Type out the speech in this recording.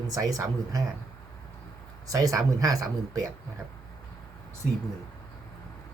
ไซส์35,000ไซส์35,000 38,000นะครับ40,000